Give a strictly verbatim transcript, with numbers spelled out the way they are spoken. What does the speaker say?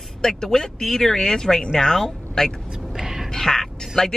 Like the way the theater is right now, like it's packed. Like.